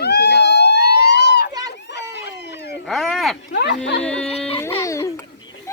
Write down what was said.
พี่น้อง